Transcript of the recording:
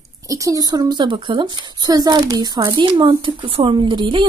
İkinci sorumuza bakalım. Sözel bir ifadeyi mantık formülleriyle